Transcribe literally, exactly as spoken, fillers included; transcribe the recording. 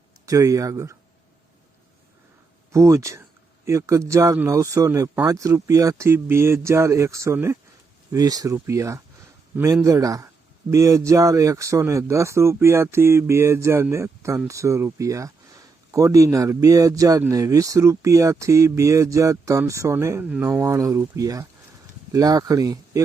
જોઈએ આગળ. ભુજ એક હજાર નવસો ને પાંચ રૂપિયાથી બે હજાર એકસો ને વીસ રૂપિયા. મેંદરડા બે હજાર એકસો ને દસ રૂપિયાથી બે હજાર ને ત્રણસો રૂપિયા. કોડીનાર બે હજાર ને વીસ રૂપિયાથી બે હજાર ત્રણસો ને નવ્વાણું રૂપિયા. લાખણી.